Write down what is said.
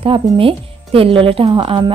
අපි මේ තෙල් වලට.